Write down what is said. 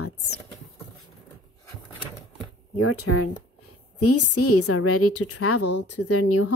Your turn. These seeds are ready to travel to their new home.